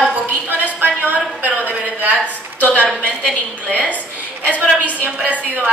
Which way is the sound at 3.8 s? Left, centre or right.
Left.